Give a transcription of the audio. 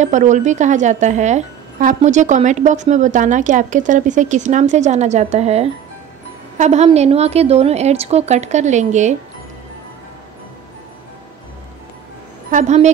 Parole भी कहा जाता है। आप मुझे कमेंट बॉक्स में बताना कि आपके तरफ इसे किस नाम से जाना जाता है। अब हम नेनुआ के दोनों एड्ज को कट कर लेंगे। अब हम एक